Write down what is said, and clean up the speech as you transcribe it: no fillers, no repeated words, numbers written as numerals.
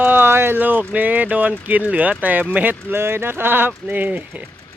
ยลูกนี้โดนกินเหลือแต่เม็ดเลยนะครับ นี่